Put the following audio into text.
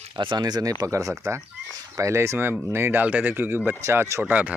आसानी से नहीं पकड़ सकता। पहले इसमें नहीं डालते थे क्योंकि बच्चा छोटा था।